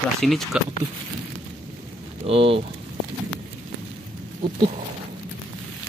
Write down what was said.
Sebelah sini juga utuh. Tuh. Utuh.